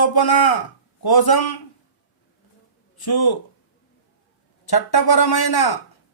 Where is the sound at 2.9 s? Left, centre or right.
Left.